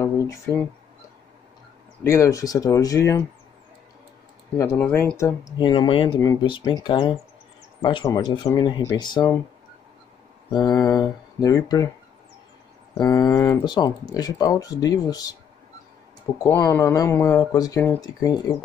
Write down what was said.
De fim. Liga da Justiça Trilogia. 50,90. Reino Amanhã também um preço bem caro. Batman, Morte da Família, Repenção. The Reaper. Pessoal, deixa para outros livros. O Conan não é uma coisa que eu.